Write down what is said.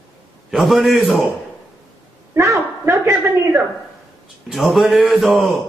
Japanese. No, no Japanese. Japanese.